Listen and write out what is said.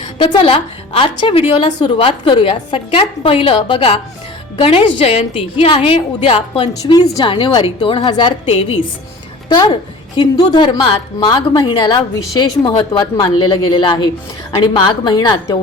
तर चला, आजच्या व्हिडिओला सुरुवात करूया. सगळ्यात पहिलं बघा, गणेश जयंती ही आहे उद्या 25 जानेवारी 2023. तर हिंदू धर्मात माघ महिन्याला विशेष महत्वात मानलेलं गेलेलं आहे आणि माघ महिना.